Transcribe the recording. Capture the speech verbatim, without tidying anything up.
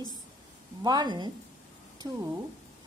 One, two.